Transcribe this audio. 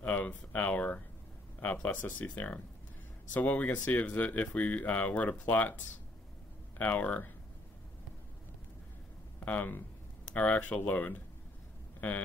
Of our plasticity theorem. So what we can see is that if we were to plot our actual load, and